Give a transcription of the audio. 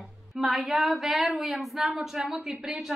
Ma ja verujem, znam o čemu ti pričam.